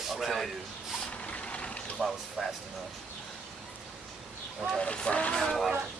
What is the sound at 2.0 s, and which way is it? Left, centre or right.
Speech, centre.